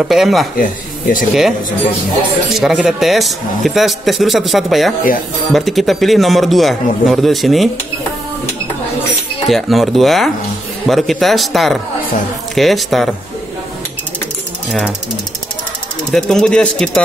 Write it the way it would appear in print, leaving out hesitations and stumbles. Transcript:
RPM lah. Ya, oke. Sekarang kita tes. Kita tes dulu satu-satu, Pak ya. Ya. Berarti kita pilih nomor 2. Nomor 2 di sini. Ya, nomor 2. Baru kita start. Oke, start. Ya. Kita tunggu dia sekitar.